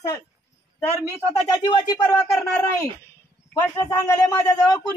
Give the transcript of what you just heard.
तर मी स्वतःच्या जीवाची पर्वा करणार नाही. स्पष्ट सांगायला, माझ्याजवळ कुणी.